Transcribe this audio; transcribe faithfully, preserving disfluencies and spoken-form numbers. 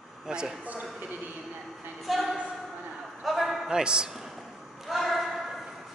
That's it. My stupidity and that kind of thing just went out. Over. Nice. Over.